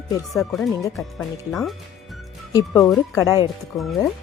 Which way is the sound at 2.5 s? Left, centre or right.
Centre.